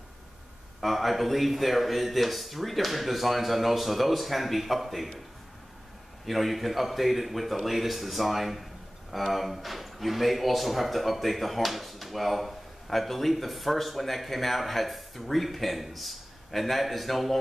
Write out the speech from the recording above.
I believe there's three different designs on those, so those can be updated. You know, you can update it with the latest design. You may also have to update the harness as well. I believe the first one that came out had 3 pins, and that is no longer.